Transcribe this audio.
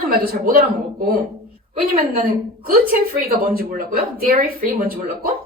말도 잘 못 알아먹었고, 왜냐면 나는 gluten free가 뭔지 몰랐고요. dairy free 뭔지 몰랐고.